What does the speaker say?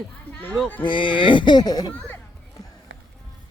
หนึ่งลูก นี่